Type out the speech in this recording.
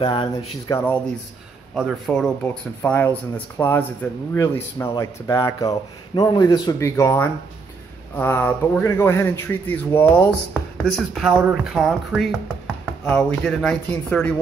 That, and then she's got all these other photo books and files in this closet that really smell like tobacco. Normally this would be gone, but we're going to go ahead and treat these walls. This is powdered concrete. We did a 1931.